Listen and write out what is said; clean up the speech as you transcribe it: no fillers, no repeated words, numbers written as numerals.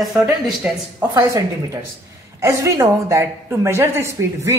A certain distance of 5 centimeters. As we know that to measure the speed, we